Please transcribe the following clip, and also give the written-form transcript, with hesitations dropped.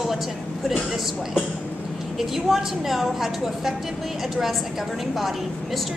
Bulletin put it this way. If you want to know how to effectively address a governing body, Mr.